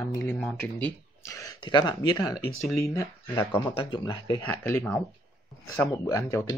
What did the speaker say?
mmol trên lít. Thì các bạn biết là insulin á, là có một tác dụng là gây hạ kali máu. Sau một bữa ăn giàu tinh.